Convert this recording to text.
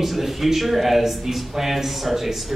To the future, as these plans start to experience.